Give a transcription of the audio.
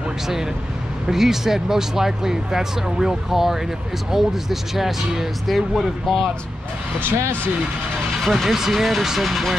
We're saying it. But he said most likely that's a real car, and if as old as this chassis is, they would have bought the chassis from MC Anderson when